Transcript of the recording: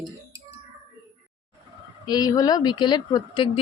এই হলো বিকেলের প্রত্যেক।